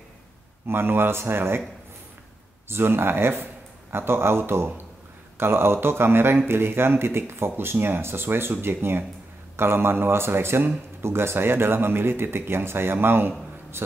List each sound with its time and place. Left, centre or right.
0.7 s speech: right
2.7 s speech: right